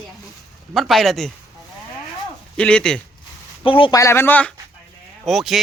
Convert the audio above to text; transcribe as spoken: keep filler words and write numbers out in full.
มันไปแล้วติ อีหลีติ พวกลูกไปแล้วแม่นบ่ โอเค